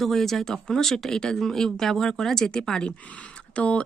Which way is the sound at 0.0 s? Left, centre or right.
Centre.